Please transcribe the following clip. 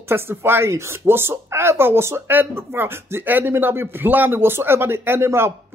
Testifying whatsoever the enemy now be planning, whatsoever the enemy now.